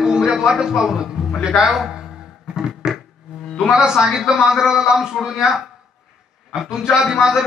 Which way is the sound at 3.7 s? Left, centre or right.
Centre.